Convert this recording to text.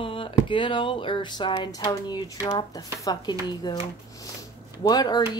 Good old earth sign telling you drop the fucking ego. What are you?